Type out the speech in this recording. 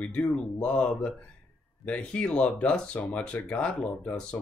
We do love that he loved us so much, that God loved us so